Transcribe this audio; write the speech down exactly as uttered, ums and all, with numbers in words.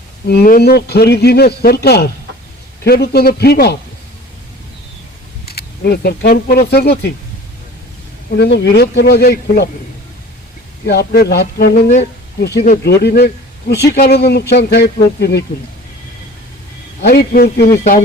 Nano ખરીદીને સરકાર ખેડૂતોને ફ્રીમાં આપે, એટલે સરકાર ઉપર અસર નથી, પણ એનો વિરોધ કરવા જાય ખુલ્લા પડે કે આપણે રાજકારણને કૃષિને જોડીને કૃષિકારોને નુકસાન થાય એ પ્રવૃત્તિ નહીં કરવી. આવી પ્રવૃત્તિની સામે.